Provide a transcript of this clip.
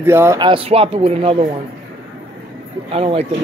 I'll swap it with another one. I don't like the